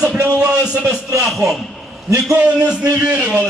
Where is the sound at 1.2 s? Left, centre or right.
Centre.